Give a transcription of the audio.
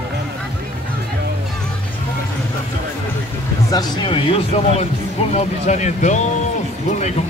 Zaczniemy już za moment wspólne odliczanie do wspólnej.